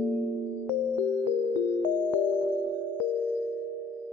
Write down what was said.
(no speech)